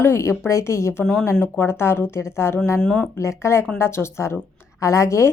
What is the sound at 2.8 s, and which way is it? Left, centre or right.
Speech, centre.